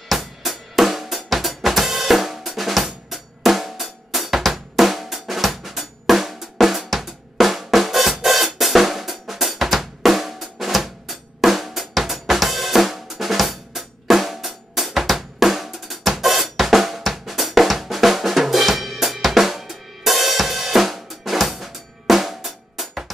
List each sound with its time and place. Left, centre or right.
0.1 s drum kit: centre